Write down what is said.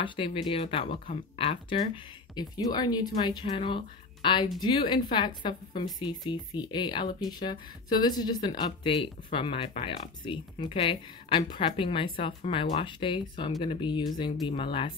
Wash day video that will come after. If you are new to my channel, I do in fact suffer from CCCA alopecia. So this is just an update from my biopsy, okay? I'm prepping myself for my wash day, so I'm gonna be using the